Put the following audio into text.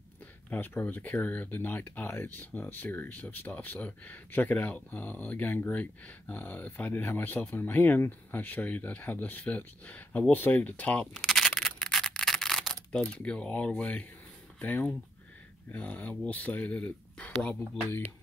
Bass Pro is a carrier of the NiteIze series of stuff, so check it out. Again, great. If I didn't have my cell phone in my hand, I'd show you that how this fits. I will say that the top doesn't go all the way down. I will say that it probably